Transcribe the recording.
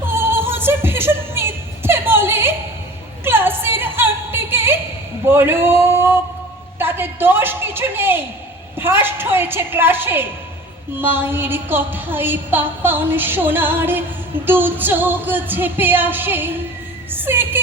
ও যে ভীষণ মিথ্যে বলে ক্লাসের আন্টিকে। বলুক, তাতে দোষ কিছু নেই, ফার্স্ট হয়েছে ক্লাসে। মায়ের কথাই পাপান সোনার দু চোখ ঝেপে আসে। সে কি?